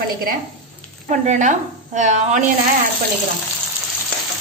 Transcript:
பண்ணிக்கிறேன். பண்ணுறேன்னா ஆனியனை ஆட் பண்ணிக்கிறோம்.